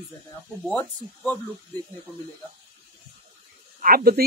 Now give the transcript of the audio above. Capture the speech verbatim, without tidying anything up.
है, आपको बहुत सुपर लुक देखने को मिलेगा। आप बताइए।